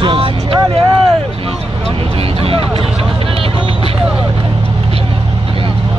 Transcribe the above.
¡Dale!